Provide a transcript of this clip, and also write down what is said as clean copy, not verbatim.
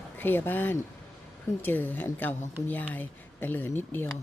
เคลียร์บ้าน เพิ่งเจออันเก่าของคุณยาย แต่เหลือนิดเดียว